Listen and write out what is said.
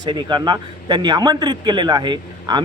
सैनिकांना त्यांनी आमंत्रित केलेलं आहे. आम्ही.